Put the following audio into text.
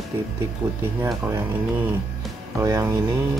titik putihnya kalau yang ini. Kalau yang ini.